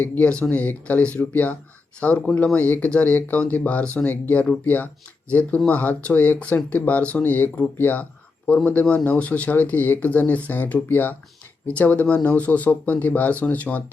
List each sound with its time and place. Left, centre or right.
0.0 s speech: left